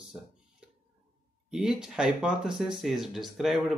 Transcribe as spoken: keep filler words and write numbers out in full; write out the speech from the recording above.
Each hypothesis is described.